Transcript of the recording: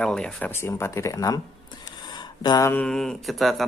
ya, versi 4.6. Dan kita akan